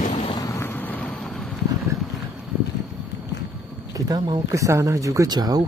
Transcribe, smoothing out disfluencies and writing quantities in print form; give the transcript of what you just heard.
Kita mau ke sana juga jauh.